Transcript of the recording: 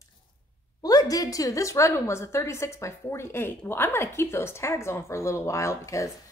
Well, it did too. This red one was a 36 by 48. Well, I'm going to keep those tags on for a little while because